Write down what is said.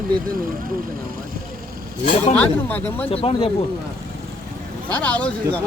చెప్పండి చెప్పు. సార్ ఆలోచించాలి.